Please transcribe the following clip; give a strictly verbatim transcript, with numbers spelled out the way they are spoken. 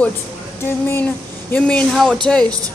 Do you mean you mean how it tastes?